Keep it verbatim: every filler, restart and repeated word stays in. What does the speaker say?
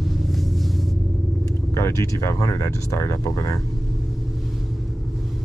Got a G T five hundred that just started up over there.